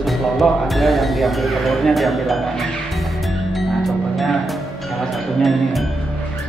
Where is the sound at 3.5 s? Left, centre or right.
Centre.